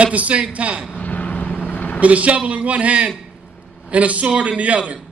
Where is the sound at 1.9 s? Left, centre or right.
Right.